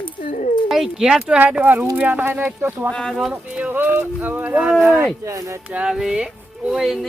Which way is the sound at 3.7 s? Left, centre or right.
Right.